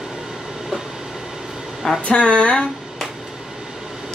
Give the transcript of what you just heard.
Our thyme.